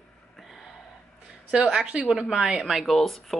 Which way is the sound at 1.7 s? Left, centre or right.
Centre.